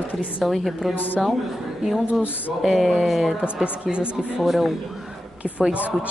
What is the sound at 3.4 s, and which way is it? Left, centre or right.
Speech, right.